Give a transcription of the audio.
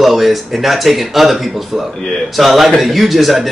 Flow is and not taking other people's flow. Yeah. So I like that you just identified.